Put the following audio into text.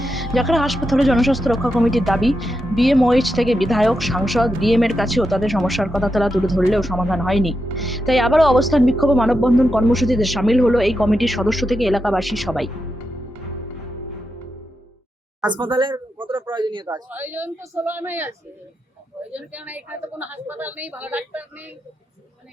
জাকড়া হাসপাতালে জনস্বাস্থ্য রক্ষা কমিটির দাবি, বিএমওএইচ থেকে বিধায়ক, সাংসদ, ডিএম এর কাছেও তাদের সমস্যার কথা তারা তুলে ধরলেও সমাধান হয়নি। তাই আবারও অবস্থান বিক্ষোভ ও মানববন্ধন কর্মসূচিতে সামিল হলো এই কমিটির সদস্য থেকে এলাকাবাসী সবাই। হাসপাতালের কতটা প্রয়োজনীয়তা আছে? প্রয়োজন তো 16 আনাই আছে প্রয়োজন, কেন এখানে তো কোনো হাসপাতাল নেই, ভালো ডাক্তার নেই। মানে।